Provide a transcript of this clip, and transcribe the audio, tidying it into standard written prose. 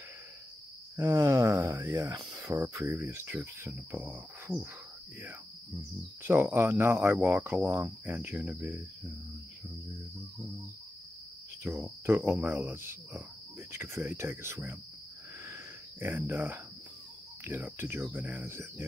Yeah, for our previous trips to Nepal. Whew, yeah. Mm-hmm. So now I walk along Anjuna Beach. So beautiful. Stroll to O'Malley's Beach Cafe, take a swim, and get up to Joe Bananas.